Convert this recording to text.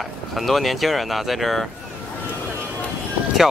很多年轻人呢在这儿跳。